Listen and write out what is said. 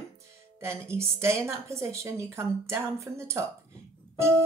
Then you stay in that position, you come down from the top. E.